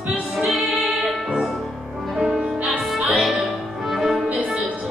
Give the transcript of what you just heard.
Besteht. Das eine lisset.